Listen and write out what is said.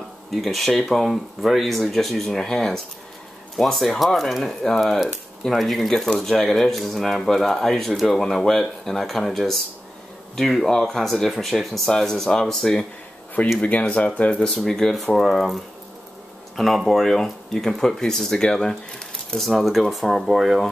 You can shape them very easily just using your hands. Once they harden, you know, you can get those jagged edges in there, but I usually do it when they're wet, and I kind of just do all kinds of different shapes and sizes. Obviously, for you beginners out there, this would be good for an arborio. You can put pieces together. This is another good one for arborio.